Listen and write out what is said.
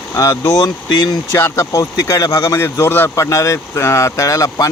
2, 3, 4चा पाऊस तिकडल्या भागामध्ये जोरदार पडणार आहे. तळ्याला पाणी.